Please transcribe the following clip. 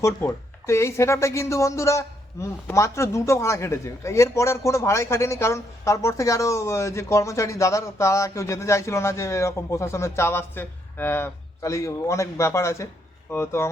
44। তো এই সেট আপটা কিন্তু বন্ধুরা মাত্র দুটো ভাড়া খেটেছে, এরপরে আর কোনো ভাড়াই খাটেনি। কারণ তারপর থেকে আরও যে কর্মচারী দাদার তারা কেউ যেতে চাইছিল না, যে এরকম প্রশাসনের চাপ আসছে, খালি অনেক ব্যাপার আছে। তো।